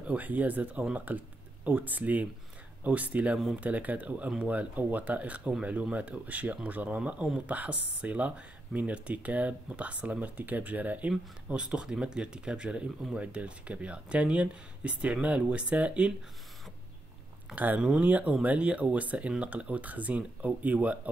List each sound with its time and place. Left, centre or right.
0.0 s speech: centre
17.6 s speech: centre